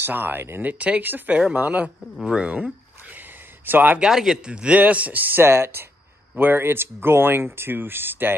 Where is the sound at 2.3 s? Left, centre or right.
Right.